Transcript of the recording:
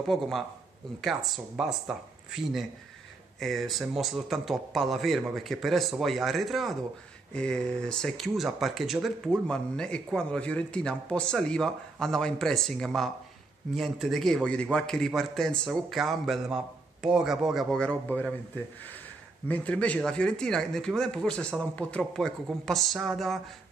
Poco, ma un cazzo, basta, fine. Si è mossa soltanto a palla ferma, perché per adesso poi ha arretrato, si è chiusa, ha parcheggiato il pullman e quando la Fiorentina un po' saliva andava in pressing, ma niente di che, voglio dire, qualche ripartenza con Campbell, ma poca poca poca roba veramente. Mentre invece la Fiorentina nel primo tempo forse è stata un po' troppo, ecco, compassata.